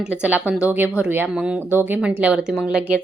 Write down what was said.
म्हटलं चला आपण दोघे भरूया. मग दोघे म्हटल्यावरती मग लगेच.